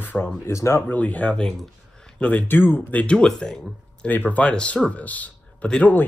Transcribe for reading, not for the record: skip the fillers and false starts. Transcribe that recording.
From is not really having, you know, they do a thing and they provide a service, but they don't really